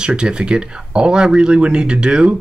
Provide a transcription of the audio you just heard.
Certificate, all I really would need to do